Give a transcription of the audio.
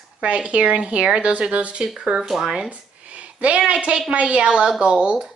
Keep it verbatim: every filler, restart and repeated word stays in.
right here and here. Those are those two curved lines. Then I take my yellow gold.